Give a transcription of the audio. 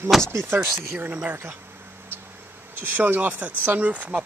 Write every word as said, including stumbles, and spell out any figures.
Must be thirsty here in America. Just showing off that sunroof from up.